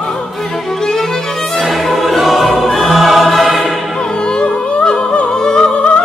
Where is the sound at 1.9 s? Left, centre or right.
Centre.